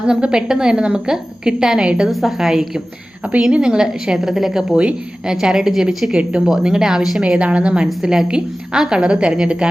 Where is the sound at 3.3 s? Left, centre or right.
Centre.